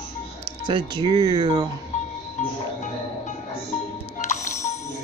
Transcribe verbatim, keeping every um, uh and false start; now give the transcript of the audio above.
C'est dur.